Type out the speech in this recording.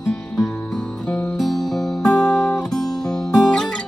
(no speech)